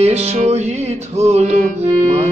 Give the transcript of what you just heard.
শহীদ হলো।